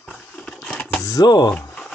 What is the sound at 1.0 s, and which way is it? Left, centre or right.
Speech, left.